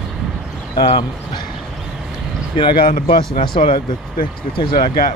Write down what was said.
You know, I got on the bus and I saw that the text that I got.